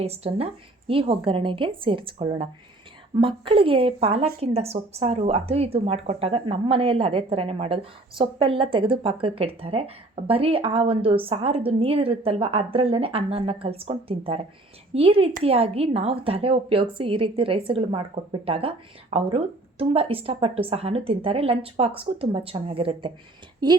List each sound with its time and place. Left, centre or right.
0.0 s a woman's voice: right